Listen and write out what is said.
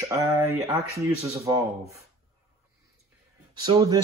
I actually use as Evolve. So this